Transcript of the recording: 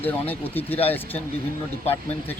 অনেক অতিথিরা এসছেন বিভিন্ন ডিপার্টমেন্ট থেকে।